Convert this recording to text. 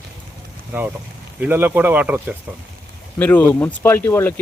రావటం, ఇళ్లలో కూడా వాటర్ వచ్చేస్తుంది. మీరు మున్సిపాలిటీ వాళ్ళకి